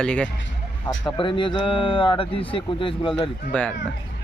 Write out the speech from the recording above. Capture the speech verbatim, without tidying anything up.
आली काय? आतापर्यंत याचं अडतीस एकोणचाळीस गुलाल झाली. बर बर.